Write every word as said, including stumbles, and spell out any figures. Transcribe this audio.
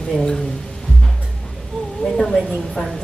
เลย ไม่ต้องมายิงฟัน